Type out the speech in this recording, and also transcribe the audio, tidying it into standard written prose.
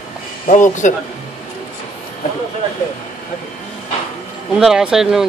బాబు ఒకసారి అందరు ఆ సైడ్.